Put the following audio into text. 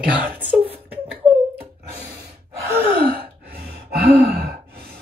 God, it's so fucking cold.